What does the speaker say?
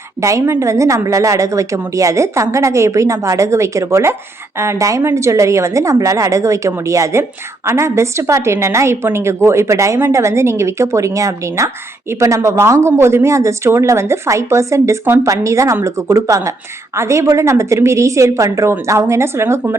Diamond வந்து நம்மளால் அடகு வைக்க முடியாது. தங்க நகையை போய் நம்ம அடகு வைக்கிற போல் டைமண்ட் ஜுவல்லரியை வந்து நம்மளால் அடகு வைக்க முடியாது. ஆனால் பெஸ்ட் பார்ட் என்னென்னா, இப்போ டைமண்டை வந்து நீங்கள் விற்க போகிறீங்க அப்படின்னா, இப்போ நம்ம வாங்கும் போதுமே அந்த ஸ்டோனில் வந்து 5% டிஸ்கவுண்ட் பண்ணி தான் நம்மளுக்கு கொடுப்பாங்க. அதே போல் நம்ம திரும்பி ரீசேல் பண்ணுறோம். அவங்க என்ன சொல்கிறாங்க,